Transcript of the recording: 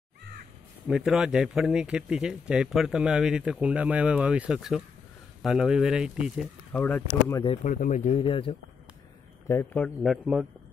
મિત્રો, આ જાયફળની ખેતી છે. જાયફળ તમે આવી રીતે કુંડામાં હવે વાવી શકશો. આ નવી વેરાયટી છે. આવડા છોડમાં જાયફળ તમે જોઈ રહ્યા છો. જાયફળ, નટમગ.